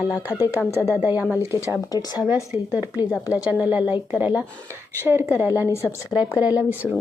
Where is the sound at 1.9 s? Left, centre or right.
Left.